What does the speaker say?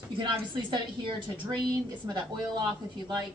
You can obviously set it here to drain, get some of that oil off if you like.